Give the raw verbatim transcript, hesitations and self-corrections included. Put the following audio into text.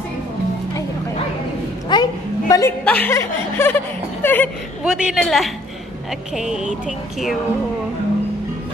Ay, okay. Ay, baliktad. Buti na lang. Okay, thank you.